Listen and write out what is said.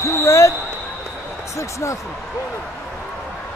2 red, 6-0.